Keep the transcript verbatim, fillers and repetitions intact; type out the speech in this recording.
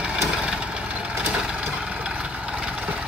(no speech)